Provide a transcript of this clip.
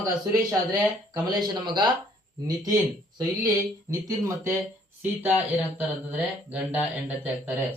ಮಗ ಸುರೇಶ್ ಆದ್ರೆ ಕಮಲೇಶನ ಮಗ ನಿತಿನ್. ಸೊ ಇಲ್ಲಿ ನಿತಿನ್ ಮತ್ತೆ ಸೀತಾ ಏನಾಗ್ತಾರೆ ಅಂತಂದ್ರೆ ಗಂಡ ಹೆಂಡತಿ ಆಗ್ತಾರೆ.